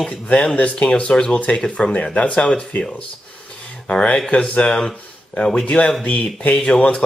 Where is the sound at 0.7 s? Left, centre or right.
Left.